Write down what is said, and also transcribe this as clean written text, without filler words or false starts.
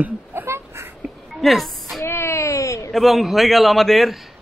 Yes, এবং হয়ে গেল আমাদের।